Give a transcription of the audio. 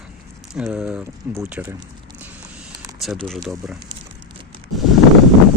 Бутери. Це дуже добре.